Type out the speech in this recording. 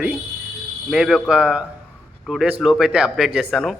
Maybe ఒక 2 days లోపు అయితే అప్డేట్ చేస్తాను.